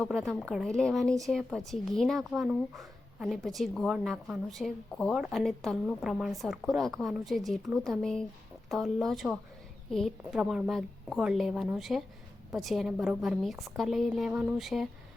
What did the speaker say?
પ્રથમ કઢાઈ લેવાની છે, પછી ઘી નાખવાનું અને પછી ગોળ નાખવાનું છે. ગોળ અને તલનું પ્રમાણ સરખું રાખવાનું છે. જેટલું તમે તલ લો છો એ પ્રમાણમાં ગોળ લેવાનો છે. પછી એને બરોબર મિક્સ કરી લેવાનું છે.